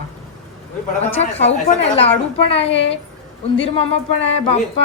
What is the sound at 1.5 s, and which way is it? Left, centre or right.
A woman's voice, centre.